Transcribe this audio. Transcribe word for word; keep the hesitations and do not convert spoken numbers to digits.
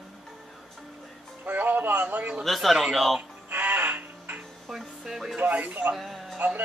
Wait, hold on. Let me look. This I don't know. Poinsettias. Right, I'm gonna.